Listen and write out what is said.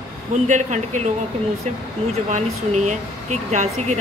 बुंदेलखंड के लोगों के मुंह से मुँह जबानी सुनी है कि झांसी की।